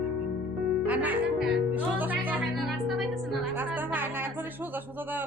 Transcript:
আর না, সোজা সোজা। রাস্তা পাইতেছে না। রাস্তা পায় না, এরপরে সোজা সোজা।